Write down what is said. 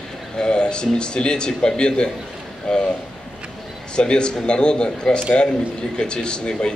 70-летие победы советского народа, Красной Армии в Великой Отечественной войне.